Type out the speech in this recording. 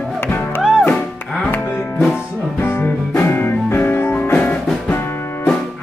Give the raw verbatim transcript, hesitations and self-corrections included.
I make the sunset in the east.